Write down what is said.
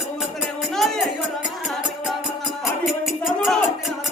వస్తూనే ఉన్నది. అయ్యో రామా, రామ, రామ. అది.